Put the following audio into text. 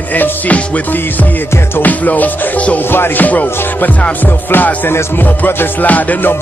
MCs with these here ghetto flows, so bodies froze. But time still flies and there's more brothers lie. The number.